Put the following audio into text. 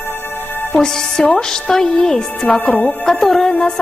Пусть все, что есть вокруг, которое нас